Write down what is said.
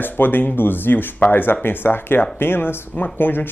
Podem induzir os pais a pensar que é apenas uma conjuntivite.